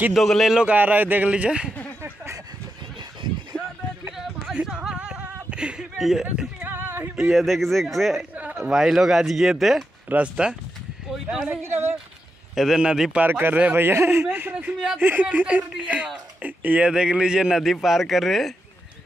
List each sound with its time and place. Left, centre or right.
0.1 s speech: centre
0.6 s speech: right
3.5 s music: centre
4.6 s a sound: centre
6.6 s a sound: right
7.2 s speech: centre
10.0 s speech: centre
11.6 s speech: right
12.5 s a man's voice: centre
13.2 s speech: right
14.3 s speech: right
15.4 s a man's voice: centre